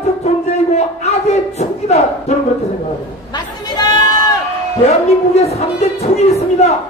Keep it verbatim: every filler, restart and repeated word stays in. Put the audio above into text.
존재이고 악의 축이다. 저는 그렇게 생각합니다. 맞습니다. 대한민국에 삼 대 축이 있습니다.